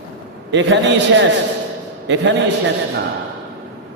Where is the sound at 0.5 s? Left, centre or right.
Right.